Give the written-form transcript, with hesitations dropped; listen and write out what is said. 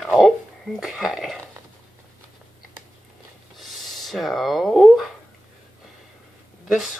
Okay. So this